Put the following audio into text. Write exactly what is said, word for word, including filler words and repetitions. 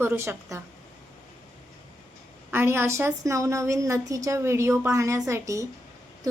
करू शकता. आणि अशाच नवनवीन नथीच्या व्हिडिओ पाहण्यासाठी.